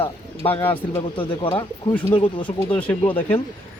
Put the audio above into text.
বাঘা silver কবুতর দিয়ে করা, খুবই সুন্দর কবুতর। দর্শক, কবুতরের শেপগুলো দেখেন।